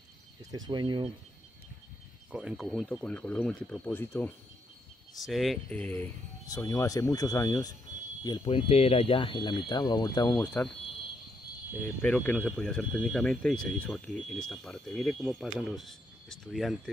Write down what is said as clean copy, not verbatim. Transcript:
Este sueño, en conjunto con el Colegio Multipropósito, se soñó hace muchos años y el puente era ya en la mitad, ahorita vamos a mostrar, pero que no se podía hacer técnicamente y se hizo aquí en esta parte. Mire cómo pasan los estudiantes.